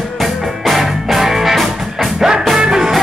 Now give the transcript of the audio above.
I can't be.